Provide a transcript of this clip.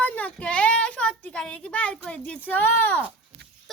কে সত্যিকারের কি বাইর করে দিয়েছো?